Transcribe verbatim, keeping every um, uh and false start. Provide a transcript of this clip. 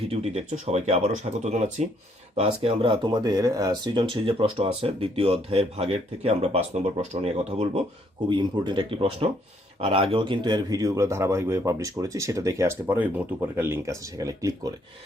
ভিডিওটি দেখছো সবাইকে আবারও স্বাগত জানাচ্ছি। তো আজকে আমরা তোমাদের সৃজনশীল যে প্রশ্ন আছে দ্বিতীয় অধ্যায়ের ভাগের থেকে আমরা পাঁচ নম্বর প্রশ্ন নিয়ে কথা বলবো। খুবই ইম্পর্টেন্ট একটি প্রশ্ন। আর আগেও কিন্তু এর ভিডিওগুলো ধারাবাহিকভাবে পাবলিশ করেছি, সেটা দেখে আসতে পারো। এই মুহূর্তে উপরে একটা লিঙ্ক আছে, সেখানে ক্লিক করে।